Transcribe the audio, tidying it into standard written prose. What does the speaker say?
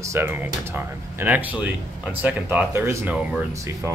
7 one more time. And actually, on second thought, there is no emergency phone.